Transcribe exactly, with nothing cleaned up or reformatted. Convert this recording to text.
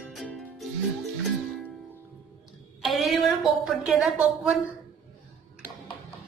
I really want to pop one. Can I pop one?